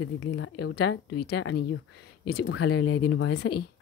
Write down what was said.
दिदीले। ल, एउटा, दुइटा, अनि यो चाहिँ उखालेर ल्याइदिनु भएछ।